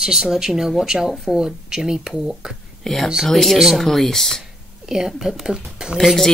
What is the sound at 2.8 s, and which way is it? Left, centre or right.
Speech, centre.